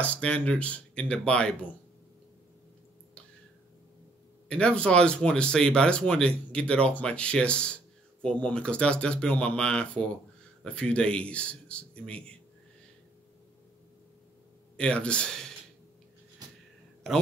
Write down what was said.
Standards in the Bible. And that was all I just wanted to say about it. I just wanted to get that off my chest for a moment, because that's been on my mind for a few days. I mean, yeah, I don't.